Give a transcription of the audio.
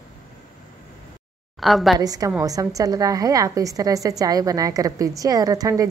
अब बारिश का मौसम चल रहा है, आप इस तरह से चाय बनाकर पीजिए और ठंडे।